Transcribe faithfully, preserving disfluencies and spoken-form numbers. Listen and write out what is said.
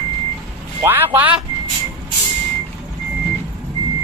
ขวาขวา